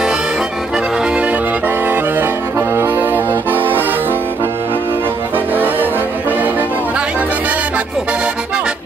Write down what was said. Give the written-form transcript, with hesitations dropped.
Dai,